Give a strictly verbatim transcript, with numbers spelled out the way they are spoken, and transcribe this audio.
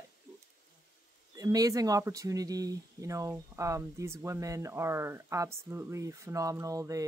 Amazing opportunity, you know, um, these women are absolutely phenomenal. They